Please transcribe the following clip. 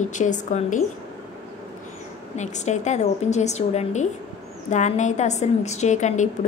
చేసుకోండి. నెక్స్ట్ అయితే అది ఓపెన్ చేసి చూడండి. దాన్ని అయితే అస్సలు మిక్స్ చేయకండి. ఇప్పుడు.